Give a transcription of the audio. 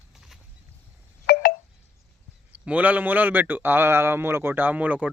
మూలలు మూలలు పెట్టు, ఆ మూలకోటి ఆ మూలకోటి.